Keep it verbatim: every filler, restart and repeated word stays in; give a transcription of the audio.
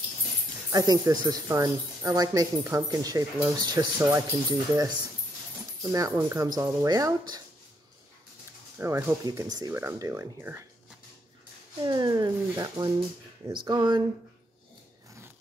I think this is fun. I like making pumpkin-shaped loaves just so I can do this. And that one comes all the way out. Oh, I hope you can see what I'm doing here. And that one is gone.